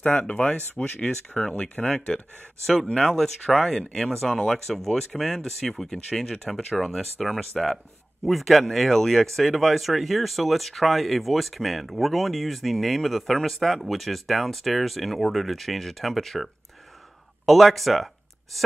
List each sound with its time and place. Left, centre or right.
0.0 s speech: left
2.6 s speech: centre
17.5 s speech: centre